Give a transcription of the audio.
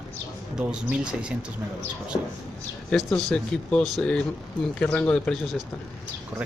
2600 megabits por segundo. ¿Estos equipos en qué rango de precios están? Correcto.